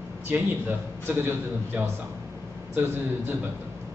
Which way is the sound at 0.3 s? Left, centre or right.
Right.